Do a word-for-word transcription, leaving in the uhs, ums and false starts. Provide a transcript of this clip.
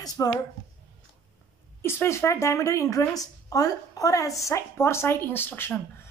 As per specified diameter in drawings or, or as site, per site instruction.